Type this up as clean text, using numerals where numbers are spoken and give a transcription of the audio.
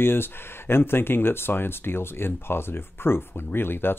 Is, and thinking that science deals in positive proof, when really that's